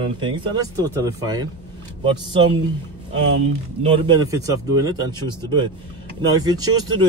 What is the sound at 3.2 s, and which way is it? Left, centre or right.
Speech, right.